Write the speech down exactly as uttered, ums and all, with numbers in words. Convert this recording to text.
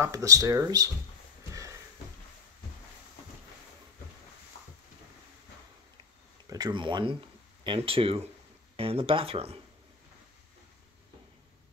Top of the stairs. Bedroom one and two, and the bathroom.